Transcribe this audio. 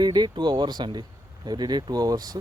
Day 2 hours అండి, every day 2 hours.